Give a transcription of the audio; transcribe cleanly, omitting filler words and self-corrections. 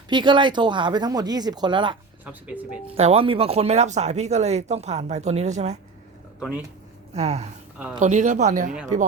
พี่ก็ไล่โทรหาไปทั้งหมด 20 คนแล้วล่ะ ครับ11 11 แต่ว่ามีบางคนไม่รับสายพี่ก็เลยต้องผ่านไปตัวนี้ด้วยใช่ไหม ตัวนี้ ตัวนี้ด้วยป่ะเนี่ย ตัวนี้ พี่บอ